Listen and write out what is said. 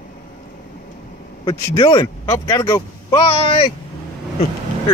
What you doing? Oh, gotta go. Bye!